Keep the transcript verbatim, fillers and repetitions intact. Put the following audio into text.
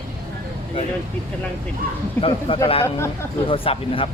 อันนี้กำลังติดกำลังติด ก็ก็กำลังดูโทรศัพท์อยู่นะครับ